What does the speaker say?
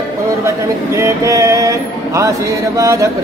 పూర్వకమిత్యేకే ఆశీర్వాద.